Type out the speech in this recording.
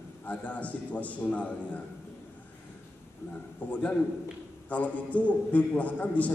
Ada situasionalnya. Nah, kemudian kalau itu Pipulahkam bisa